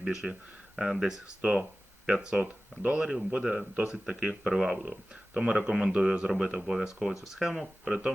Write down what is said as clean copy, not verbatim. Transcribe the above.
Більше десь 100-500 доларів буде досить таки привабливо. Тому рекомендую зробити обов'язково цю схему, при тому,